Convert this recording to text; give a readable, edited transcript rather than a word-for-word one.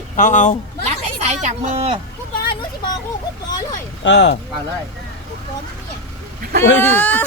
เอา รักใสๆจากมือ กูปอหนูสิบอกกูปอเลย เออ เอาเลย กูปอเมีย เฮ้ย